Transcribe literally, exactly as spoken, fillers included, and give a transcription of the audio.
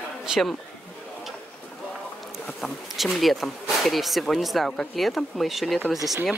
чем, там, чем летом, скорее всего. Не знаю, как летом. Мы еще летом здесь не